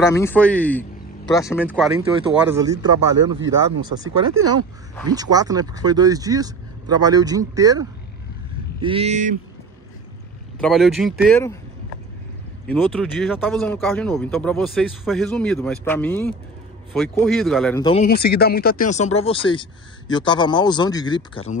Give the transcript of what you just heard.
Pra mim foi praticamente 48 horas ali trabalhando, virado no Saci. 40 não, 24, né? Porque foi 2 dias. Trabalhei o dia inteiro. E trabalhei o dia inteiro. E no outro dia já tava usando o carro de novo. Então pra vocês foi resumido, mas pra mim foi corrido, galera. Então não consegui dar muita atenção pra vocês. E eu tava malzão de gripe, cara.